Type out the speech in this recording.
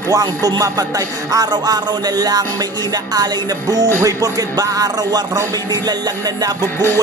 Ang pumapatay. Araw-araw na lang may inaalay na buhay. Porket ba araw-araw may nilalang na nabubuhay.